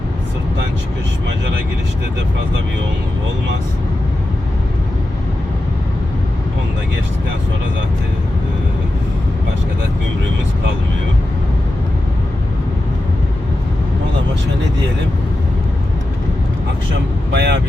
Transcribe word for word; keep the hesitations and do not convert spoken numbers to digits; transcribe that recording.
Sırp'tan çıkış, Macar'a girişte de fazla bir yoğunluk olmaz. Onu da geçtikten sonra zaten e, başka da gümrüğümüz kalmıyor. Valla başka ne diyelim? Akşam bayağı bir